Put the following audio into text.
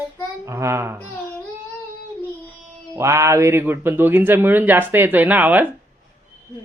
हा. वा, very good. पण दोघींचा मिळून जास्त येतोय ना आवाज?